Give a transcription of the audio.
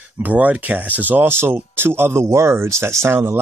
Broadcast. There's also two other words that sound a lot.